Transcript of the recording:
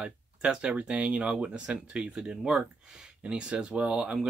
I test everything. You know, I wouldn't have sent it to you if it didn't work. And he says, well, I'm going